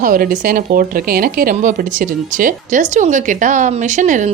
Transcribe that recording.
ஒரு டிசைனை போட்டிருக்கேன். எனக்கே ரொம்ப பிடிச்சிருந்துச்சு. ஜஸ்ட் உங்ககிட்ட மிஷின்.